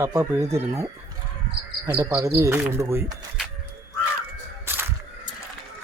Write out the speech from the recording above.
കപ്പ പിഴുതിരുന്നു. അതിന്റെ പകുതി എലി കൊണ്ടുപോയി.